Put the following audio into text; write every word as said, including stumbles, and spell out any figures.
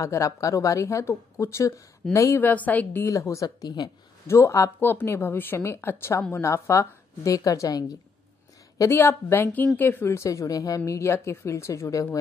अगर आप कारोबारी हैं तो कुछ नई व्यावसायिक डील हो सकती हैं जो आपको अपने भविष्य में अच्छा मुनाफा देकर जाएंगी। यदि आप बैंकिंग के फील्ड से जुड़े हैं, मीडिया के फील्ड से जुड़े हुए।